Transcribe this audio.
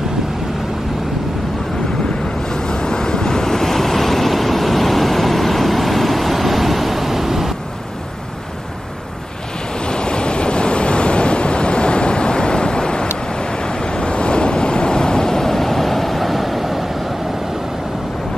(no speech)